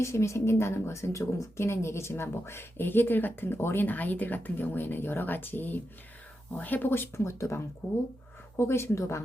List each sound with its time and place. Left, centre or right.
0.0 s speech: left